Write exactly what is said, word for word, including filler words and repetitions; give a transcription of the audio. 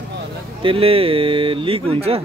त्यसले लिक हुन्छ।